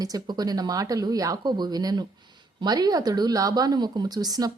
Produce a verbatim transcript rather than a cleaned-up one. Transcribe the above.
చెప్పుకొనిన మాటలు యాకోబు వినెను. మరియు అతడు లాబాను ముఖము చూసిన.